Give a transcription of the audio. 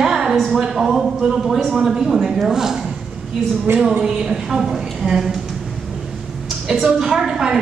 Dad is what all little boys want to be when they grow up. He's really a cowboy, and it's so hard to find a